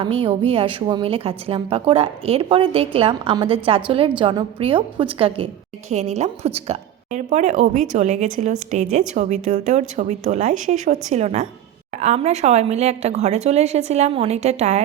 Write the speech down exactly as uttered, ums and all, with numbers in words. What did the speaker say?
আমি, অভি আর শুভ মিলে খাচ্ছিলাম পাকোড়া। এরপরে দেখলাম আমাদের চাঁচলের জনপ্রিয় ফুচকাকে, খেয়ে নিলাম ফুচকা। এরপরে অভি চলে গেছিলো স্টেজে ছবি তুলতে, ওর ছবি তোলাই শেষ হচ্ছিল না। আমরা সবাই মিলে একটা ঘরে চলে এসেছিলাম, অনেকটা টায়ার্ড।